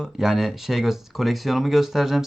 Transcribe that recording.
Yani koleksiyonumu göstereceğim.